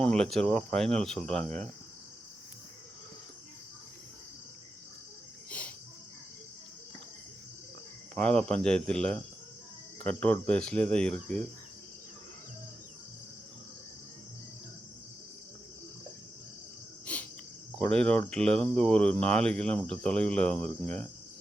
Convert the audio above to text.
3 லட்ச ரூபா ஃபைனல் சொல்கிறாங்க. பாத பஞ்சாயத்தில் கட் ரோட் பேஸ்லேயே தான் இருக்குது. கொடை ரோட்டிலேருந்து ஒரு 4 கிலோமீட்டர் தொலைவில் வந்துருக்குங்க.